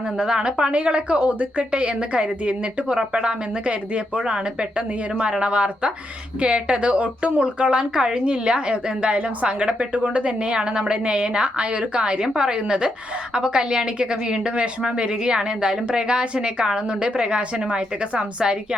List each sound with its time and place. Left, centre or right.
0.3 s a woman's voice: right
5.2 s speech: right